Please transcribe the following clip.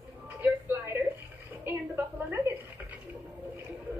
Your sliders and the buffalo nuggets.